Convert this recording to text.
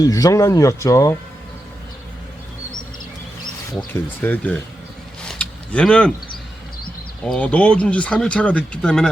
유정란이었죠. 오케이, 3개. 얘는 넣어준 지 3일차가 됐기 때문에.